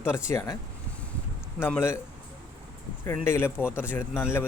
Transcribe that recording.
പോത്തിറച്ചിയാണ്. നമ്മൾ 2 കിലോ പോത്തിറച്ചി എടുത്ത് നല്ല.